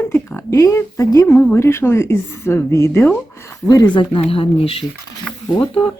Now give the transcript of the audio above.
І тоді ми вирішили із відео вирізати найгарніші фото.